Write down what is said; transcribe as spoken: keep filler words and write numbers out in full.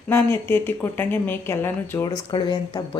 ನಾನು ಎತ್ತಿ ಎತ್ತಿ ಕೊಟ್ಟಂಗೆ ಮೇಕೆಲ್ಲನೂ ಜೋಡಿಸ್ಕೊಳ್ಳುವೆ ಅಂತ.